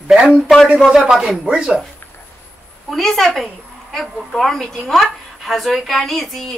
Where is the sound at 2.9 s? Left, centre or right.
Centre.